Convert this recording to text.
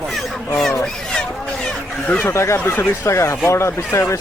ও, 200 টাকা, 220 টাকা, বড়টা 20 টাকা বেশি।